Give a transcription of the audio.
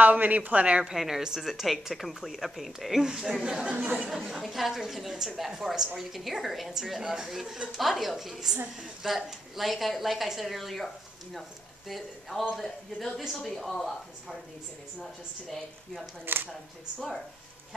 How many plein air painters does it take to complete a painting? There you go. And Catherine can answer that for us, or you can hear her answer it on the audio piece. But like I said earlier, you know, this will be all up as part of the exhibit. It's not just today. You have plenty of time to explore.